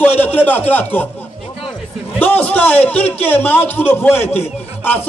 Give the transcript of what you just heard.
Je da treba kratko. Dosta je trke mačku do pojete. A